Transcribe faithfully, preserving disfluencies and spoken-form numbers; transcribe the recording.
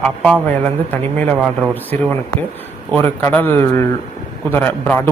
அப்பாவை இழந்து தனிமையில் வாழ்கிற ஒரு சிறுவனுக்கு ஒரு கடல் குதிரை.